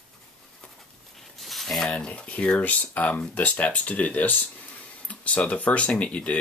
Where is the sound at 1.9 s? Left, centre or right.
Left.